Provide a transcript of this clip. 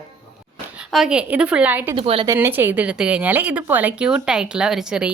okay, ഇത് ഫുള്ളായിട്ട് ഇതുപോലെ തന്നെ ചെയ്തെടുത്ത് കഴിഞ്ഞാൽ ഇതുപോലെ ക്യൂട്ടായിട്ടുള്ള ഒരു ചെറിയ